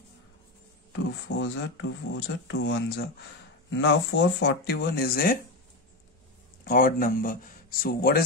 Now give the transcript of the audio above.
2 4s are 2 4s are 2 1s are. Now 441 is a odd number. So what is